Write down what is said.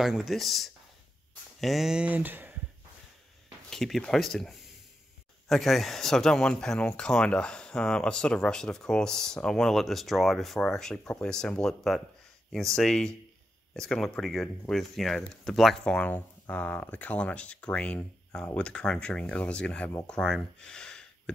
Going with this and keep you posted. Okay, so I've done one panel, kinda. I've sort of rushed it, of course. I want to let this dry before I actually properly assemble it, but you can see it's going to look pretty good with, you know, the black vinyl, the color matched green with the chrome trimming. It's obviously going to have more chrome. With